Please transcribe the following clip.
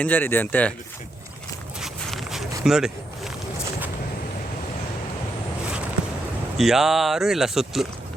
Danger ಇದೆ ಅಂತೆ ನೋಡಿ. ಯಾರೂ ಇಲ್ಲ ಸುತ್ತಲೂ.